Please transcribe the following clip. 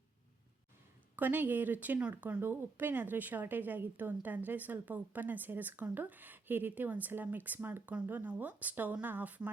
ಕೊನೆಗೆ ರುಚಿ ನೋಡಿಕೊಂಡು ಉಪ್ಪೇನಾದರೂ ಶಾರ್ಟೇಜ್ ಆಗಿತ್ತು ಅಂತಂದರೆ ಸ್ವಲ್ಪ ಉಪ್ಪನ್ನು ಸೇರಿಸ್ಕೊಂಡು ಈ ರೀತಿ ಒಂದು ಸಲ ಮಿಕ್ಸ್ ಮಾಡಿಕೊಂಡು ನಾವು ಸ್ಟೌವ್ನ ಆಫ್.